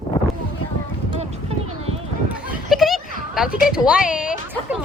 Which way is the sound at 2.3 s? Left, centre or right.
Centre.